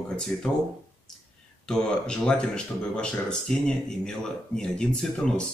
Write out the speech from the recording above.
Цветов, то желательно, чтобы ваше растение имело не один цветонос,